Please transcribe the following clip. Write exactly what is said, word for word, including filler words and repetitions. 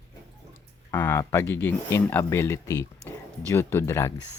uh, pagiging inability due to drugs.